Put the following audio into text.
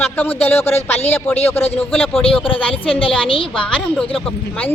మక్క ముద్దలు, ఒకరోజు పల్లీల పొడి, ఒకరోజు నువ్వుల పొడి, ఒకరోజు అలిసెందలు అని వారం రోజులు ఒక మంచి.